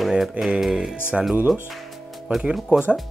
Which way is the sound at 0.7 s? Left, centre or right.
Centre.